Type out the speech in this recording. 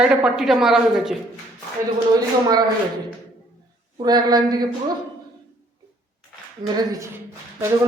সাইডে পাট্টিটা মারা হয়ে গেছে, এই দেখুন ওইদিকেও মারা হয়ে গেছে, পুরো এক লাইন দিকে পুরো মেরে দিচ্ছি। এই দেখুন।